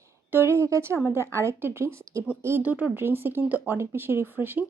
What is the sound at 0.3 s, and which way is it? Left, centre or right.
Speech, right.